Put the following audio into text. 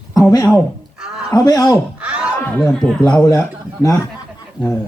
เอาไม่เอา เอาไม่เอา เริ่มปลุกเราแล้วนะ